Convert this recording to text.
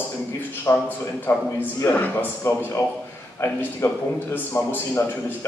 Dem Giftschrank zu enttabuisieren, was, glaube ich, auch ein wichtiger Punkt ist. Man muss sie natürlich